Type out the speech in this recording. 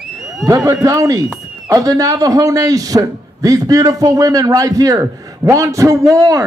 The Bedonis of the Navajo Nation, these beautiful women right here, want to warn.